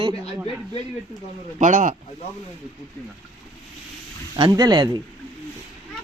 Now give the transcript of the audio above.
పడవ అంతేలే అది.